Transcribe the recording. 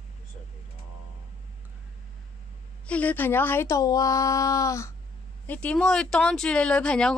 你女朋友喺度啊！你點可以當住你女朋友？